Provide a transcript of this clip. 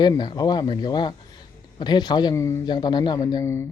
ล่นอ่ะเพราะว่าเหมือนกับว่า ประเทศเขายังตอนนั้นอ่ะมันยัง